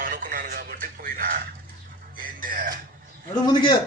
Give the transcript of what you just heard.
అనుకున్నాను కాబట్టి పోయినా. ఏందే? నడు ముందుకే.